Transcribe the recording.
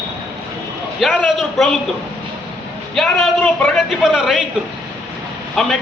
ಯಾರಾದರೂ ಪ್ರಮುಖರು, ಯಾರಾದರೂ ಪ್ರಗತಿಪರ ರೈತರು ಆ.